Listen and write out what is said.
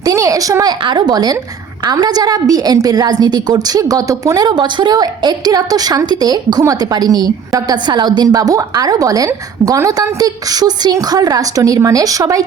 তিনি এ সময় আরও বলেন, আমরা যারা বিএনপির রাজনীতি করছি গত 15 বছরেও একটি রাত শান্তিতে ঘুমাতে পারিনি। ডক্টর সালাউদ্দিন বাবু আরও বলেন, গণতান্ত্রিক সুশৃঙ্খল রাষ্ট্র নির্মাণে সবাই।